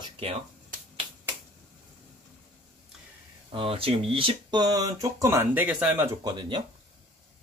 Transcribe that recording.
줄게요. 지금 20분 조금 안 되게 삶아줬거든요.